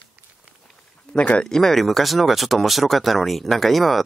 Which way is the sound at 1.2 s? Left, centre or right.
Left.